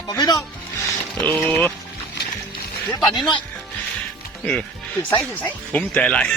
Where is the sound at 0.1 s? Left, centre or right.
Left.